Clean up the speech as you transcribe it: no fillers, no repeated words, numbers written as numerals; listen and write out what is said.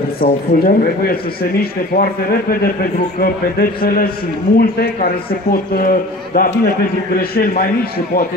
Sau fulger. Trebuie să se miște foarte repede pentru că pedepsele sunt multe care se pot da bine pentru greșeli mai mici, se poate.